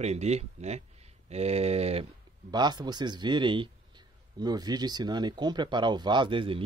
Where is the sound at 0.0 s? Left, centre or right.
Right.